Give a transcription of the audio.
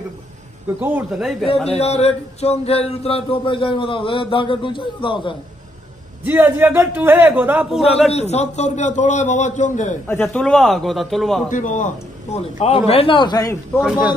کوئی کوڑ تاں نہیں پیا۔ اے یار، ہک چونگ ہے، ݙو ترے ٹوپے چائی ودا ہوسیں، ادھا گٹو چائی ودا ہوسیں۔ جی ہاں، جی ہاں، گٹو ہے گودا، پورا گٹو۔ 700 روپیہ توڑا ہے بابا، چونگ ہے۔ اچھا، تلوا گودا، تلوا۔ اٹھی بابا، تولے۔ آؤ، گھن آؤ سائیں۔ تول بعد۔